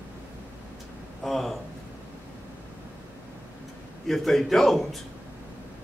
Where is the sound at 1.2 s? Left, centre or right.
Centre.